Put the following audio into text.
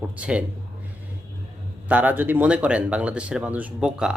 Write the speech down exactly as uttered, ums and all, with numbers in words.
করছেন, তারা যদি মনে করেন বাংলাদেশের মানুষ বোকা।